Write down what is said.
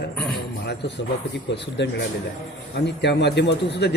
म्हाडाचं सभापती पदसुद्धा मिळालेलं आहे आणि त्या माध्यमातून सुद्धा.